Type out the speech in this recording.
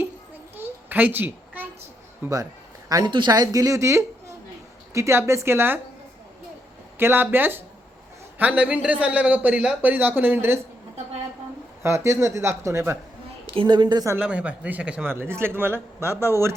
खायची. बरं, आणि तू शाळेत गेली होती? किती अभ्यास केला? केला अभ्यास? हा नवीन ड्रेस आणला बघा परीला. परी, दाखव नवीन ड्रेस. हा, तेच ना, ते दाखवतो नाही. पा, हे नवीन ड्रेस आणला. हे पा, रेषा कशा मारल्या, दिसले का तुम्हाला? बाबा वरती.